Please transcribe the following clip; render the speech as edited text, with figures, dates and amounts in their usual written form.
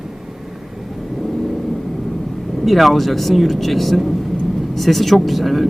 Bire alacaksın, yürüteceksin. Sesi çok güzel. Böyle.